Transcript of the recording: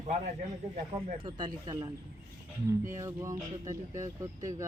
তালিকা লাগবে। নিয়ে বংশ তালিকা করতে।